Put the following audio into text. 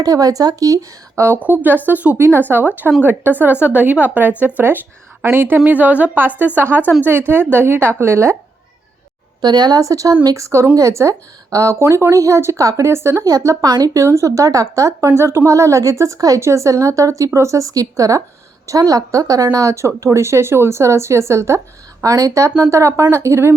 ठेवायचा की खूप जास्त सुपी नसावं, छान घट्टसर असं दही वापरायचे फ्रेश. आणि इथे मी जवळजवळ 5 ते 6 चमचे इथे दही टाकलेलं आहे. तर याला असं छान मिक्स करून घ्यायचं आहे. कोणी कोणी ह्या जी काकडी असते ना, यातलं पाणी पिळूनसुद्धा टाकतात, पण जर तुम्हाला लगेचच खायची असेल ना तर ती प्रोसेस स्किप करा, छान लागतं, कारण थोडीशी अशी ओलसर अशी असेल तर. आणि त्यात नंतर आपण हिरवी